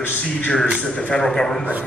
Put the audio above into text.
Procedures that the federal government.